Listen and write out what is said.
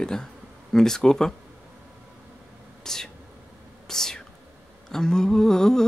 Me desculpa. Psiu, psiu. Amor.